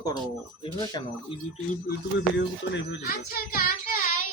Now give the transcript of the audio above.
করো, এইভাবে কেন? ইউটিউবে ভিডিও করতে গেলে এইভাবে যেতে হয়। আচ্ছা কাকা।